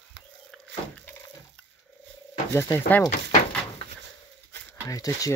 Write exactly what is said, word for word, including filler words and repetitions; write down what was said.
Ia stai, stai, mă. Aici ce